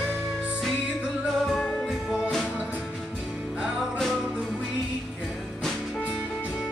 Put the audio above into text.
See the lonely boy out of the weekend.